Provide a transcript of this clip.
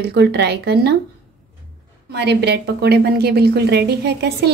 बिल्कुल ट्राई करना। हमारे ब्रेड पकौड़े बनके बिल्कुल रेडी है। कैसे